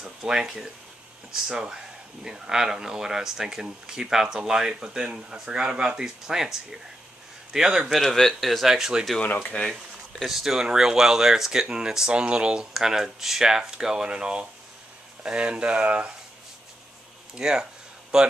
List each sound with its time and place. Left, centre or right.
0.0 s speech: centre
8.1 s speech: centre
8.6 s speech: centre
9.5 s speech: left
10.2 s speech: centre; by 16.1 s right
17.4 s speech: centre